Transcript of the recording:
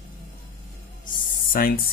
Sin.